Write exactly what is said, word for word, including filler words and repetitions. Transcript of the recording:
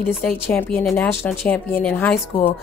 The state champion and national champion in high school.